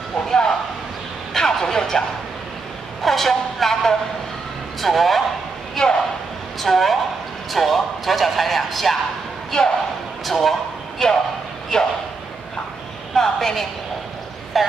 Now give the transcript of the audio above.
我们要踏左右脚，扩胸拉弓，左右左左，左脚踩两下，右左右右。好，那背面。再。